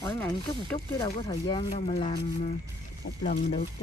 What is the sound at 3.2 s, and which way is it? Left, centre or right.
Speech, centre.